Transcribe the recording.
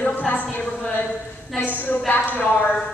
Middle-class neighborhood, nice little backyard.